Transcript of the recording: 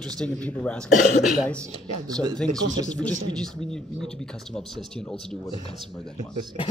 Interesting, and people were asking for these dice. Yeah, so things we need to be customer obsessed here and also do what the customer then wants.